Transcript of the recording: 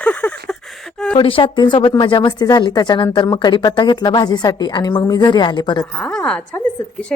थोडीशी आत्तींसोबत मजा मस्ती झाली. त्याच्यानंतर मग कढीपत्ता घेतला भाजीसाठी आणि मग मी घरी आले परत. हा, छान दिसत की.